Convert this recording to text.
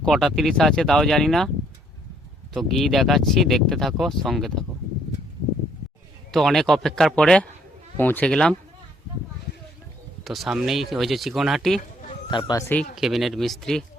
কটা 30 আছে তাও জানি না। তো গিয়ে দেখাচ্ছি, দেখতে থাকো, সঙ্গে থাকো। তো অনেক অপেক্ষার পরে পৌঁছে গেলাম। তো সামনেই ওই যে চিকনহাটি, তার পাশেই ক্যাবিনেট মিস্ত্রি।